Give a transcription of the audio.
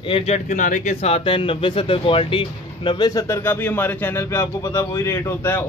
Airjet किनारे के साथ है, 90-70 क्वालिटी। 90-70 का भी हमारे चैनल पे आपको पता वही रेट होता है।